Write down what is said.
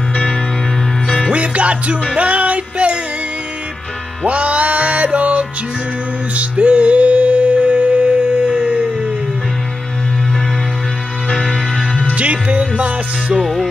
We've got tonight, babe. Why don't you stay? Deep in my soul.